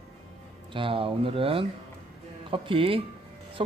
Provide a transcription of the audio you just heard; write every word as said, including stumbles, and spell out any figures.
자, 오늘은 커피.